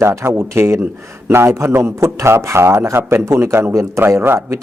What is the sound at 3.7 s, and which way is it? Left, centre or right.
Speech, right.